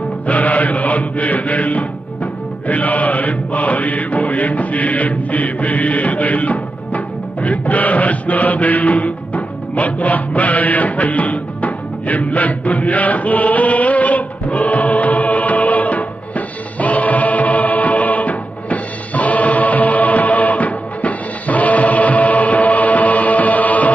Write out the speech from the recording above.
زرع الأرض غل، العارف طريقه يمشي يمشي في ظل، الدهشنا ظل مطرح ما يحل يملى الدنيا صوت.